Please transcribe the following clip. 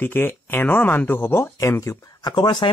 গতিকে এনৰ মানটো হ'ব এম কিউব। আকৌ এবাৰ চাই।